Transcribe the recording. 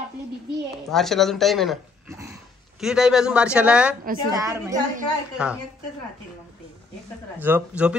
आपली दीदी आहे. बारशाला अजून टाइम आहे ना? किती टाइम आहे अजून बारशाला? हा. झोप झोपी.